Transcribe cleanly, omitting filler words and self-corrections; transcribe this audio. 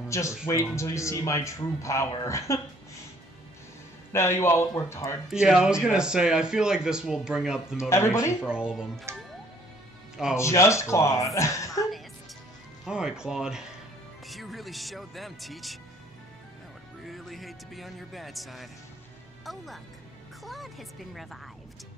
Just wait until you see my true power. Now you all worked hard. Yeah, I was gonna say, I feel like this will bring up the motivation Everybody? For all of them. Oh, just Claude. Alright, Claude. You really showed them, Teach. I would really hate to be on your bad side. Oh, look. Claude has been revived.